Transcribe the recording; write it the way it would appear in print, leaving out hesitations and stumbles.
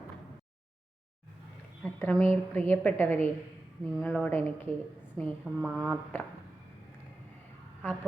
അത്രമേൽ പ്രിയപ്പെട്ടവരെ, നിങ്ങളോടെനിക്ക് സ്നേഹം മാത്രം. അപ്പോൾ.